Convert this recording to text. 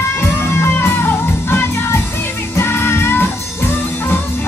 On your TV dial.